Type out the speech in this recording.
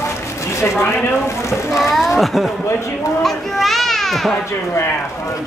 Did you say rhino? No. So what'd you want? A giraffe. A giraffe. I'm